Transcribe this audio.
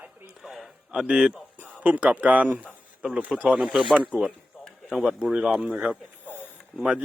อดีตผู้กำกับการตำรวจภูธรอำเภอบ้านกรวด จังหวัดบุรีรัมย์นะครับ มา